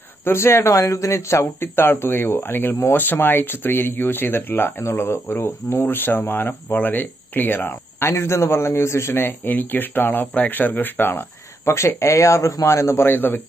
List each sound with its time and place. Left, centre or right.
0.2 s speech: left
0.7 s speech: left
5.7 s speech: left
8.1 s speech: left
11.6 s a man's voice: left
13.0 s speech: left